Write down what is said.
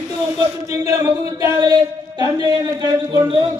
8-9 ತಿಂಗಳ ಮಗುವಿದ್ದಾಗಲೇ ತಂದೆಯನ್ನು ಕಳೆದುಕೊಂಡು.